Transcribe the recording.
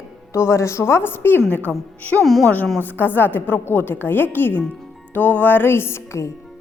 Товаришував з півником. Що можемо сказати про котика? Який він? Товариський.